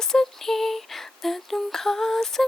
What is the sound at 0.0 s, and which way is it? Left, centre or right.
Female singing, centre.